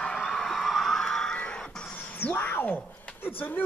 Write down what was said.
Wow! It's a new